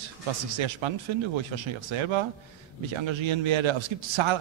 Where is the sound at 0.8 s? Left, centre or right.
Right.